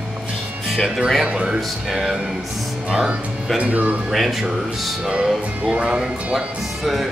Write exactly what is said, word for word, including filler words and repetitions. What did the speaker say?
Shed their antlers, and our vendor ranchers uh, go around and collect the